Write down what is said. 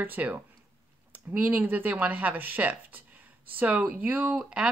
To, meaning that they want to have a shift. So you